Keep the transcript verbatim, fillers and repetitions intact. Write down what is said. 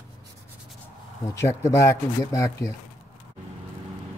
We'll check the back and get back to you.